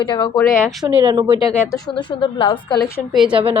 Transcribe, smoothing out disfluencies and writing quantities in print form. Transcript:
টাকা করে 199 টাকা এত সুন্দর সুন্দর ব্লাউজ কালেকশন পেয়ে যাবেন।